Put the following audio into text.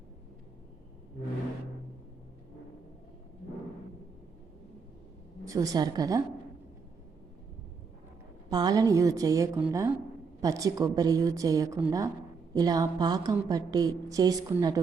చూశారు కదా, పాలను యూజ్ చేయకుండా, పచ్చి కొబ్బరి యూజ్ చేయకుండా ఇలా పాకం పట్టి చేసుకున్నటువంటి.